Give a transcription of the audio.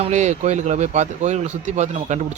நம்மளே கோயிலுக்குள்ளே போய் பார்த்து, கோயிலுக்குள்ளே சுற்றி பார்த்து நம்ம கண்டுபிடிச்சி.